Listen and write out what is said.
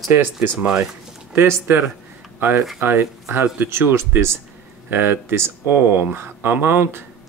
Test this my tester. I have to choose this ohm amount.